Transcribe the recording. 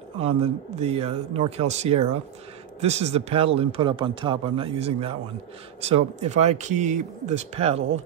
On the NorCal Sierra. This is the paddle input up on top. I'm not using that one. So if I key this paddle,